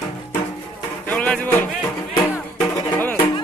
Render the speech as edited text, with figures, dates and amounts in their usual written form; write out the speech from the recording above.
কেমন লাগছে বল? ভালো।